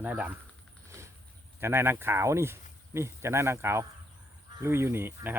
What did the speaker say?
นายดำ เจ้านายนางขาวนี่ นี่เจ้านายนางขาว ลุยอยู่นี่นะครั